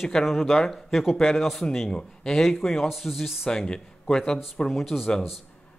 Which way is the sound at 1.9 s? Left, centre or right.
Centre.